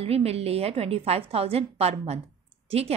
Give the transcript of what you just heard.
मिल रही है 25,000 per month, ठीक है।